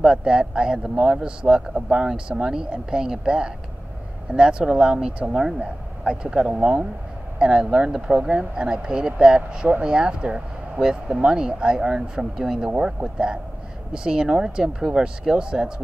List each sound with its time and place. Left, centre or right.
0.0 s a man's voice: centre
13.9 s a man's voice: centre